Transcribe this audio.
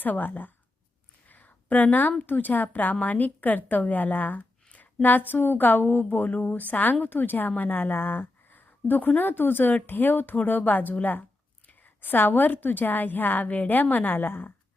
उत्सवाला. प्रणाम तुझ्या प्रामाणिक कर्तव्याला. नाचू गाऊ बोलू सांग तुझ्या मनाला. दुखणं तुझं ठेव थोडं बाजूला, सावर तुझ्या ह्या वेड्या मनाला.